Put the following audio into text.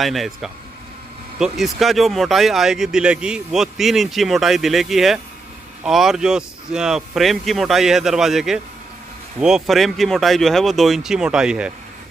है इसका। तो इसका जो मोटाई आएगी दिले की वो 3 इंची मोटाई दिले की है, और जो फ्रेम की मोटाई है दरवाजे के, वो फ्रेम की मोटाई जो है वो 2 इंची मोटाई है।